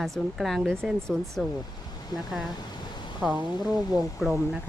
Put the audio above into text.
ศูนย์กลางหรือเส้นศูนย์สูตรนะคะ ของรูปวงกลมนะคะ